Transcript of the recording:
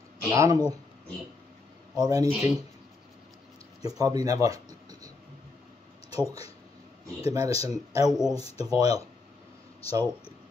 an animal or anything, you've probably never took the medicine out of the vial. So.